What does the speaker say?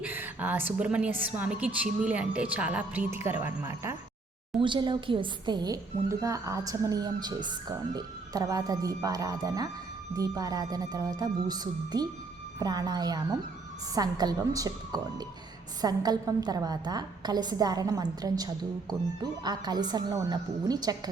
సుబ్రహ్మణ్య స్వామికి చిమ్మిలి అంటే చాలా ప్రీతికరం అన్నమాట. పూజలోకి వస్తే ముందుగా ఆచమనీయం చేసుకోండి. తర్వాత దీపారాధన, దీపారాధన తర్వాత భూశుద్ధి, ప్రాణాయామం, సంకల్పం చెప్పుకోండి. సంకల్పం తర్వాత కలశధారణ మంత్రం చదువుకుంటూ ఆ కలశంలో ఉన్న పువ్వుని చక్కగా.